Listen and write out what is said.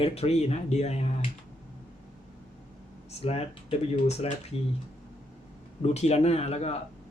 Directory นะ dir /w/p ดูทีละหน้าแล้วก็